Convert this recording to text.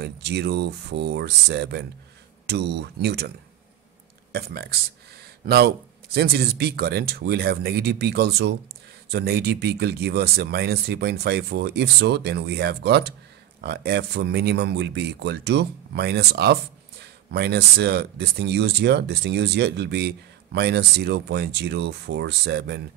0.0472 Newton, F max. Now, since it is peak current, we'll have negative peak also. So negative peak will give us a minus 3.54. If so, then we have got F minimum will be equal to minus of minus this thing used here, this thing used here, it will be minus 0.047.